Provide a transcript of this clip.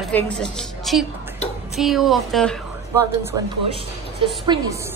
Things, it's cheap feel of the buttons when pushed. The spring is.